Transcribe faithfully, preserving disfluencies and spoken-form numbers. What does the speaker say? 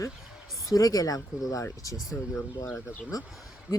Süre gelen konular için söylüyorum bu arada bunu.